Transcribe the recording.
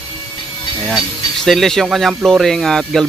Ayan. Stainless yung kanyang flooring at